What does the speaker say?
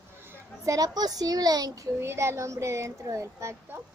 ¿Será posible incluir al hombre dentro del pacto?